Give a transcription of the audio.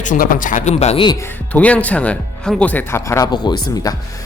중간방 작은 방이 동향창을 한 곳에 다 바라보고 있습니다.